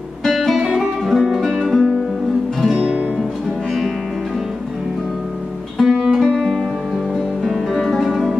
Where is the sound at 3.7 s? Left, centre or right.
Centre.